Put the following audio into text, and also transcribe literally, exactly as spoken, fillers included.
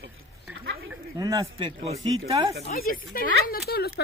Unas pecositas. Oye, se están llevando todos los.